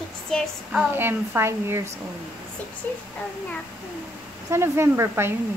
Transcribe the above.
6 years old. I am 5 years old. 6 years old na ako. Sa November pa yun.